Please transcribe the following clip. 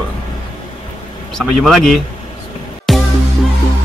Sampai jumpa lagi.